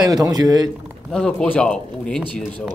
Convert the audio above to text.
一个同学，那时候国小5年级的时候。